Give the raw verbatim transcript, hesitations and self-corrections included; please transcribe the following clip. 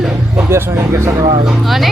Porque ya son que se va.